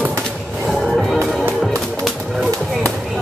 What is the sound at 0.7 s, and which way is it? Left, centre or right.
Music, centre.